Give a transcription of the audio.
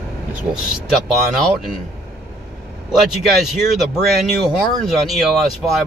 Guess we'll step on out and let you guys hear the brand new horns on ELS5